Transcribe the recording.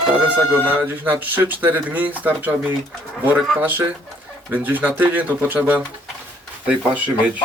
Stawiam sobie go gdzieś na 3-4 dni, starcza mi worek paszy, więc gdzieś na tydzień to potrzeba tej paszy mieć.